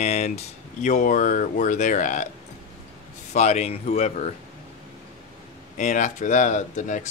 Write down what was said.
And you're where they're at, fighting whoever. And after that, the next